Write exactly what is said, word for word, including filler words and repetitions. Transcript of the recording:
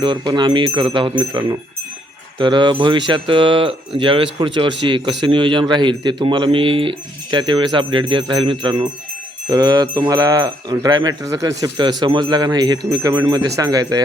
पण आम्ही करत आहोत मित्रांनो. तर भविष्यात ज्यावेळेस पुढच्या वर्षी कसं नियोजन राहील ते तुम्हाला मी त्या त्यावेळेस अपडेट देत राहील मित्रांनो. तर तुम्हाला ड्राय मॅटरचा कन्सेप्ट समजला का नाही हे तुम्ही कमेंटमध्ये सांगायचं आहे.